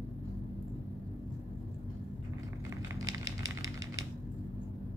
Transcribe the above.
(no speech)